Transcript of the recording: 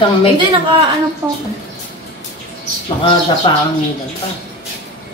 Hindi, naka ano po. Makadapa ang nila pa.